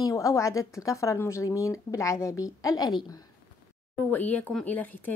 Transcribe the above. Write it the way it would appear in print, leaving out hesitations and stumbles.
وأوعدت الكفر المجرمين بالعذاب الأليم. وإياكم إلى ختام.